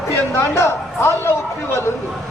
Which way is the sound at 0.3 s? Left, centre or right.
Left.